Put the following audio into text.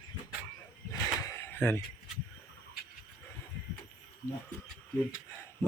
Yan.